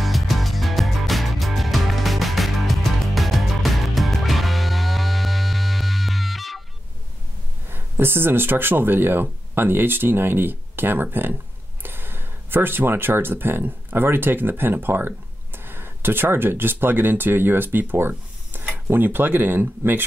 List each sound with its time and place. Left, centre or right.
0.0 s music: centre
7.7 s speech: right